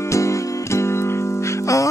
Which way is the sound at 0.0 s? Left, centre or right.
Left.